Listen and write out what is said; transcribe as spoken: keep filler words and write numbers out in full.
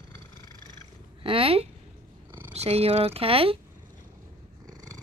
Hey? See, you're okay?